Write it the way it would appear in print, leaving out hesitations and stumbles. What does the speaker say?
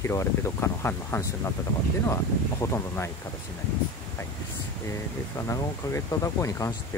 拾われてどっかの藩の藩主になったとかっていうのは、ほとんどない形になります。はい。ですが、長尾景忠公に関して